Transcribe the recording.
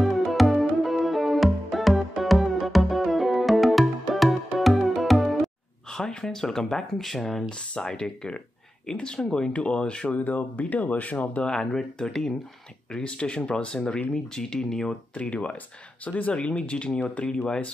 Hi friends, welcome back to channel SaiTech. In this one, I'm going to show you the beta version of the Android 13 registration process in the Realme GT Neo 3 device. So this is a Realme GT Neo 3 device.